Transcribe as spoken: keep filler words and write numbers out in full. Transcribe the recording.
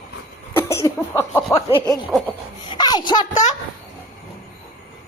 এই সত্য।